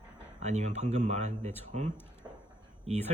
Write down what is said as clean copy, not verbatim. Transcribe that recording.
아니면 방금 말한 것처럼 이